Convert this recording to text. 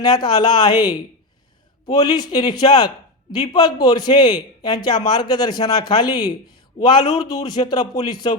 आला आहे. पोलीस निरीक्षक दीपक बोरसे यांच्या मार्गदर्शनाखाली वालूर दूरक्षेत्र पोलीस चौकी.